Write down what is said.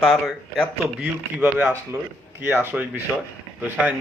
তার এত ভিউ কিভাবে আসলো, কি আসল বিষয়। তো শাহিন।